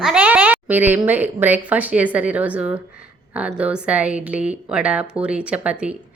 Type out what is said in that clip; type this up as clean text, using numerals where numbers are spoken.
మీరు ఏం బ్రేక్ఫాస్ట్ చేశారు ఈరోజు? దోశ, ఇడ్లీ, వడ, పూరి, చపాతి.